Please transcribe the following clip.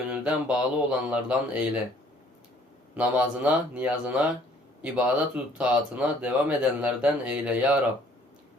Gönülden bağlı olanlardan eyle. Namazına, niyazına, ibadet-ü taatına devam edenlerden eyle ya Rab.